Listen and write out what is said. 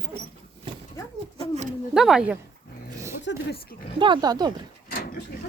Яблук там у мене. Давай я. Оце дивись скільки. Да, добре. Пішли.